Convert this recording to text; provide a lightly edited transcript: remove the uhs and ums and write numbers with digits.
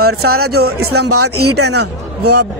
और सारा जो इस्लामाबाद ईट है ना वो अब।